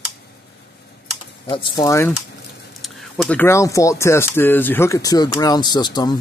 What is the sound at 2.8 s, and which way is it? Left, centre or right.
Speech, centre.